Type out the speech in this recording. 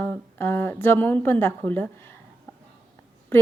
जमवून पण दाखवलं.